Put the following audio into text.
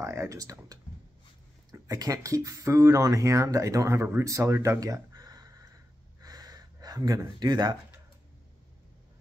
I just don't. I can't keep food on hand. I don't have a root cellar dug yet. I'm gonna do that.